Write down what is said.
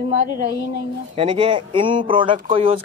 बीमारी रही नहीं है। यानी कि इन प्रोडक्ट को यूज़।